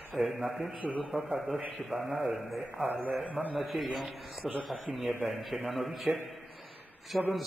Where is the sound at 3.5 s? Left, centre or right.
Centre.